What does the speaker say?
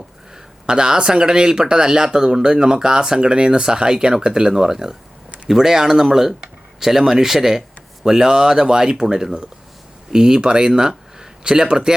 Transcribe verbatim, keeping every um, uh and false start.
അത് ആ സംഘടനയിൽപ്പെട്ടതല്ലാത്തത് കൊണ്ട് നമുക്ക് ആ സംഘടനയിൽ നിന്ന് സഹായിക്കാനൊക്കത്തില്ലെന്ന് പറഞ്ഞത്. ഇവിടെയാണ് നമ്മൾ ചില മനുഷ്യരെ വല്ലാതെ വാരിപ്പുണരുന്നത്. ഈ പറയുന്ന ചില പ്രത്യേക.